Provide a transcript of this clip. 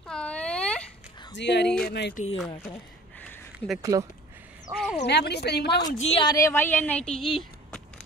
GRENIT है। देख लो। मैं अपनी स्पेलिंग बताऊं, GRAYNITE।